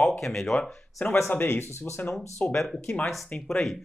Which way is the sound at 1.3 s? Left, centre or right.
Left.